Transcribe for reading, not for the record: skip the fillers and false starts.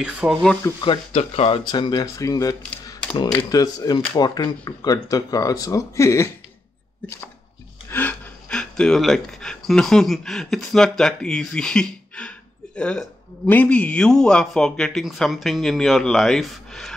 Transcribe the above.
Forgot to cut the cards, and they're saying that no, it is important to cut the cards. Okay. They were like, no, it's not that easy. Maybe you are forgetting something in your life.